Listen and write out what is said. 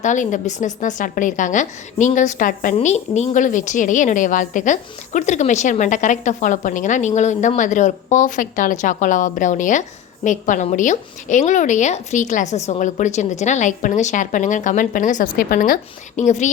இந்த பிஸ்னஸ் தான் ஸ்டார்ட் பண்ணியிருக்காங்க. நீங்களும் ஸ்டார்ட் பண்ணி நீங்களும் வெற்றி அடைய என்னுடைய வாழ்த்துக்கள். கொடுத்துருக்க மெஷர்மெண்ட்டை கரெக்டாக ஃபாலோ பண்ணிங்கன்னா நீங்களும் இந்த மாதிரி ஒரு பர்ஃபெக்டான சாக்கோலாவா ப்ரௌனியை மேக் பண்ண முடியும். எங்களுடைய ஃப்ரீ கிளாஸஸ் உங்களுக்கு பிடிச்சிருந்துச்சுன்னா லைக் பண்ணுங்கள், ஷேர் பண்ணுங்கள், கமெண்ட் பண்ணுங்கள், சப்ஸ்கிரைப் பண்ணுங்கள். நீங்கள் ஃப்ரீ.